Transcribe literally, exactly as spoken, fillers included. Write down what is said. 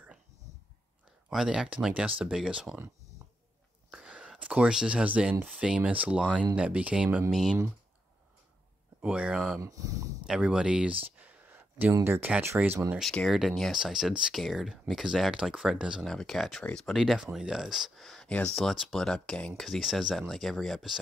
Why are they acting like that's the biggest one? Of course, this has the infamous line that became a meme where, um, everybody's doing their catchphrase when they're scared. And yes, I said scared because they act like Fred doesn't have a catchphrase, but he definitely does. He has the Let's Split Up Gang because he says that in like every episode.